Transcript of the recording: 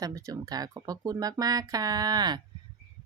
ท่านผู้ชมค่ะขอบพระคุณมากๆค่ะ